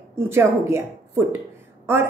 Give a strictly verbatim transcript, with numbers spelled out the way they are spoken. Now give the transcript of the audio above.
ऊंचा हो गया फुट। और।